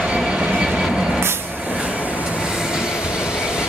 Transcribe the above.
(no speech)